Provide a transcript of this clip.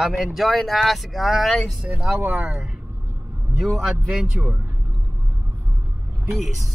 Come and join us guys in our new adventure. Peace.